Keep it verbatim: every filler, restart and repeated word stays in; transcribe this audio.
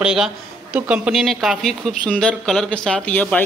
पड़ेगा। तो कंपनी ने काफ़ी खूब सुंदर कलर के साथ यह बाइक।